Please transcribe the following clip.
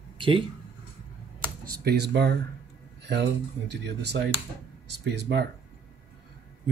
K, spacebar, L, going to the other side, spacebar.